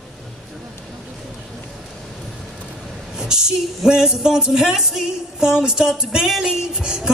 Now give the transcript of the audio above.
She wears her thoughts on her sleeve, always taught to believe.